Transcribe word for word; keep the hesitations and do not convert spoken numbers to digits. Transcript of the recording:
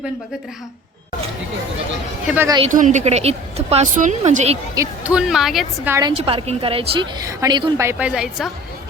पण बघत राहा. हे बघा, इथून तिकडे, इथपासून म्हणजे इ- इथून मागेच गाड्यांची पार्किंग करायची आणि इथून पायी पायी जायचं.